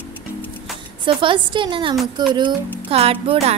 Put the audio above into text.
So first തന്നെ നമുക്കൊരു കാർഡ്ബോർഡാണ്.